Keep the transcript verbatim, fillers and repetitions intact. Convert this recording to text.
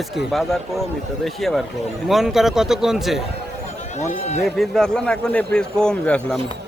আজকে? বাজার কমই তো, বেশি আবার কম। মন করা কত কমছে? মন যে পিস বেচলাম এখন এ পিস কম বেচলাম।